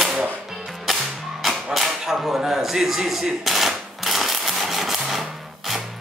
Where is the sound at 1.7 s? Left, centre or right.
Centre.